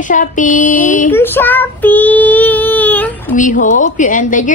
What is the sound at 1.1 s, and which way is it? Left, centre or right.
Child singing, centre.